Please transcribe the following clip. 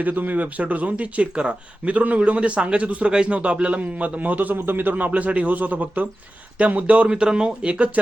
ते तुम्ही वेबसाईटवर जाऊन ती चेक करा. मित्रांनो, व्हिडिओमध्ये सांगायचं दुसरं काहीच नव्हतं आपल्याला. महत्त्वाचा मुद्दा मित्रांनो आपल्यासाठी होच होता फक्त. त्या मुद्द्यावर मित्रांनो एकच.